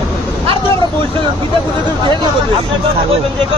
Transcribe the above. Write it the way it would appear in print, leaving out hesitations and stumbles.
আর তো আমরা বসে।